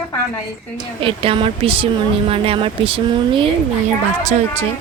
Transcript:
এটা আমার পিসিমণি, মানে আমার পিসিমণির মেয়ের বাচ্চা হয়েছে।